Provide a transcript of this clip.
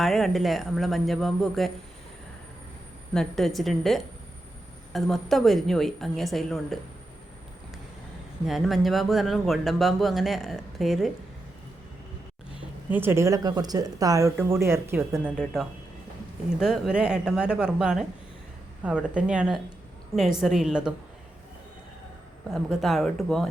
താഴെ കണ്ടില്ലേ, നമ്മളെ മഞ്ഞപ്പാമ്പുമൊക്കെ നട്ട് വെച്ചിട്ടുണ്ട്. അത് മൊത്തം പൊരിഞ്ഞു പോയി, അങ്ങേ സൈഡിലുണ്ട്. ഞാൻ മഞ്ഞപ്പാമ്പ് പറഞ്ഞാലും ഗോൾഡൻ ബാമ്പു അങ്ങനെ പേര്. ഈ ചെടികളൊക്കെ കുറച്ച് താഴോട്ടും കൂടി ഇറക്കി വെക്കുന്നുണ്ട് കേട്ടോ. ഇത് ഇവരെ ഏട്ടന്മാരുടെ പറമ്പാണ്. അവിടെ തന്നെയാണ് നഴ്സറി ഉള്ളതും. നമുക്ക് താഴോട്ട് പോകാം.